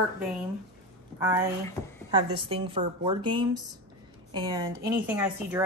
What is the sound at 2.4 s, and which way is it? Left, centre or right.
A woman's voice, centre.